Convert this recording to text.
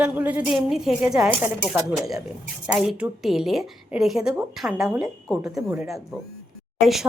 ডালগুলো যদি এমনি থেকে যায় তাহলে পোকা ধরে যাবে, তাই একটু টেলে রেখে দেবো, ঠান্ডা হলে কৌটোতে ভরে রাখবো। তাই।